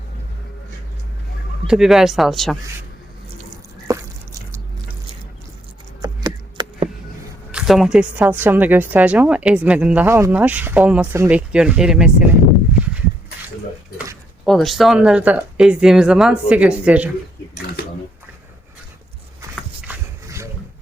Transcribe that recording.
Bu da biber salçam. Domates salçamı da göstereceğim ama ezmedim daha. Onlar olmasını bekliyorum, erimesini. Olursa onları da ezdiğimiz zaman size gösteririm.